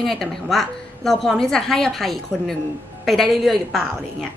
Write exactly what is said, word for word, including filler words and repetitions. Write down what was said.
ไงแต่หมายความว่า เราพร้อมที่จะให้อภัยอีกคนหนึ่งไปได้เรื่อยๆหรือเปล่าอะไรเงี้ย